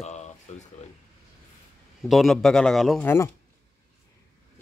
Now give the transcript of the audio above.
हाँ, सर्विस कराई। 290 का लगा लो, है ना?